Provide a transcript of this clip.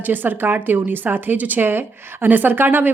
રાજ્ય સરકાર તેઓની સાથે જ છે અને સરકારના.